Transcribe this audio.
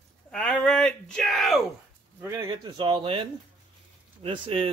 All right, Joe! We're going to get this all in. This is